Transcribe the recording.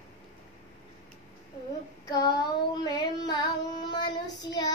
Engkau memang manusia.